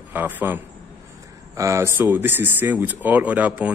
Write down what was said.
our farm. So this is same with all other ponds.